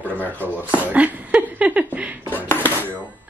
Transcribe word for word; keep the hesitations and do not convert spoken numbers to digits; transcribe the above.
Corporate America looks like. One, two.